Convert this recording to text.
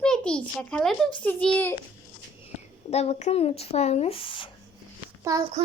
Bitmedi. Yakaladım sizi. Da bakın mutfağımız. Balkon.